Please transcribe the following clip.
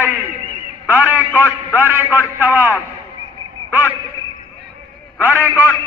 Very good, very good, शाबाश, good, very good.